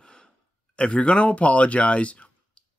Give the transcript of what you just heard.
If you're going to apologize,